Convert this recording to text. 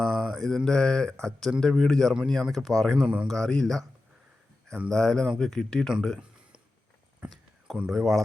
ഇതിന്റെ അച്ഛന്റെ വീട് ജർമ്മനിയാന്നൊക്കെ പറയുന്നുണ്ട്, നമുക്കറിയില്ല. എന്തായാലും നമുക്ക് കിട്ടിയിട്ടുണ്ട്, കൊണ്ടുപോയി.